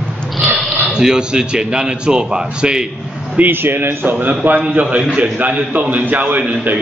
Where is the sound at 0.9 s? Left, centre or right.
Centre.